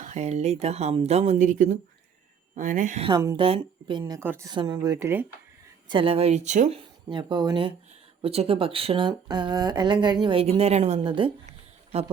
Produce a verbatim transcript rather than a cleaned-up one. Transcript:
എല്ലാം ഇതാ ഹംദാൻ വന്നിരിക്കുന്നു. അങ്ങനെ ഹംദാൻ പിന്നെ കുറച്ച് സമയം വീട്ടിൽ ചിലവഴിച്ചു. അപ്പോൾ അവന് ഉച്ചയ്ക്ക് ഭക്ഷണം എല്ലാം കഴിഞ്ഞ് വൈകുന്നേരമാണ് വന്നത്. അപ്പോൾ.